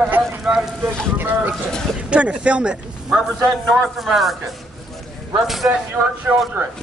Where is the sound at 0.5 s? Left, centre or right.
Centre.